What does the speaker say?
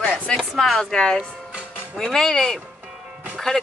We're at 6 miles, guys. We made it. Cut it.